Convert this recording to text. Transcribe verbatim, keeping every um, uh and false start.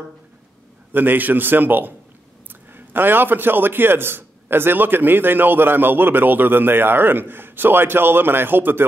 The nation symbol. And I often tell the kids, as they look at me, they know that I'm a little bit older than they are, and so I tell them, and I hope that they'll